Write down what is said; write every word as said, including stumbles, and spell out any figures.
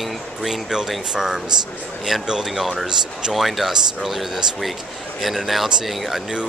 Green building firms and building owners joined us earlier this week in announcing a new